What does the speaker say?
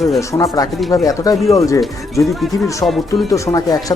সোনা প্রাকৃতিকভাবে এতটাই বিরল যে যদি পৃথিবীর সব উত্তোলিত সোনাকে একসাথে